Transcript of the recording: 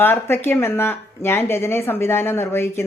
വാർദ്ധക്യം എന്ന ഞാൻ രചനയും സംവിധാനം നിർവഹിക്കുന്ന.